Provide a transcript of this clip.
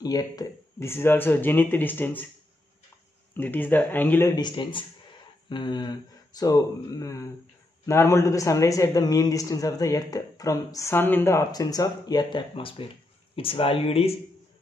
Earth. This is also zenith distance, that is the angular distance. Normal to the sunrise at the mean distance of the earth from sun in the absence of earth atmosphere. Its value is